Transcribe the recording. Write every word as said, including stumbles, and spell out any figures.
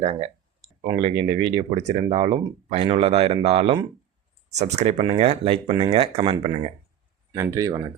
உங்களுக்கு இந்த வீடியோ பிடிச்சிருந்தாலும் பயனுள்ளதாக இருந்தாலும் சப்ஸ்கிரைப் பண்ணுங்கள், லைக் பண்ணுங்கள், கமெண்ட் பண்ணுங்கள். நன்றி, வணக்கம்.